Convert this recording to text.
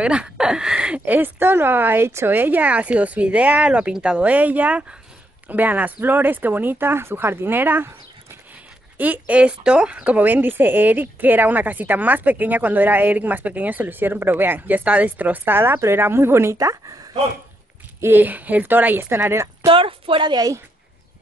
Esto lo ha hecho ella, ha sido su idea, lo ha pintado ella. Vean las flores, qué bonita, su jardinera. Y esto, como ven, dice Eric que era una casita más pequeña. Cuando era Eric más pequeño se lo hicieron, pero vean, ya está destrozada, pero era muy bonita. Y el Thor ahí está en la arena. Thor, fuera de ahí.